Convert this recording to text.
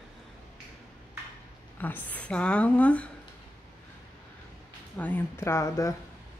A sala, a entrada.